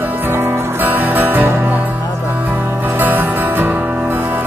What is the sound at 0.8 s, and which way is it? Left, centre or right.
Music, right.